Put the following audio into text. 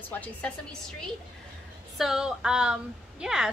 Watching Sesame Street. So yeah,